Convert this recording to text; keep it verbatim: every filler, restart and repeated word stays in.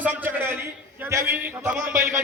आमच्याकडे आली, त्यावेळी तमाम बैलगाडी.